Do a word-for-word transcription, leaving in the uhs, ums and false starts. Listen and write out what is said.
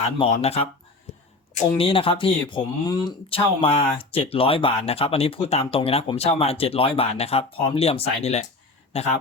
านหมอนนะครับ องค์นี้นะครับที่ผมเช่ามา เจ็ดร้อย บาทนะครับ อันนี้พูดตามตรงเลยนะ ผมเช่ามา เจ็ดร้อย บาทนะครับ พร้อมเลี่ยมใสนี่แหละนะครับ